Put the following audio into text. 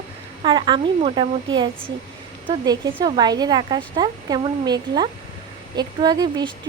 আর আমি মোটামুটি আছি। তো দেখেছো বাইরের আকাশটা কেমন মেঘলা, একটু আগে বৃষ্টি।